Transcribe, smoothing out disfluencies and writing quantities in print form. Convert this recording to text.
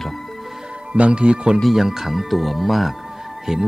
หรอก บางทีคนที่ยังขังตัวมากเห็น